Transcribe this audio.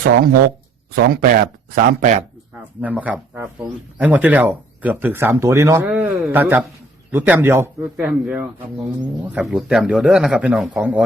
26 28 38 ครับ แม่นบ่ครับ ครับผม ไอ้งวดที่แล้วเกือบถึงสามตัวดีเนาะ เออ ถ้าจับหลุดแต้มเดียว รู้แต้มเดียวครับผม โอ้ครับหลุดแต้มเดียวเด้อนะครับพี่น้องของอ.